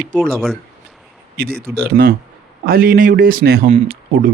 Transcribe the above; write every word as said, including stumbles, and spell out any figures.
ഇപ്പോൾ അവൾ. ഇതേ തുടർന്ന് അലീനയുടെ സ്നേഹം ഒടുവിൽ.